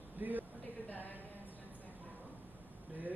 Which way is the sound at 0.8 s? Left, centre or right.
Left.